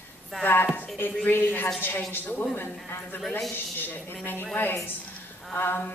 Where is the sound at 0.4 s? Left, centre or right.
Left.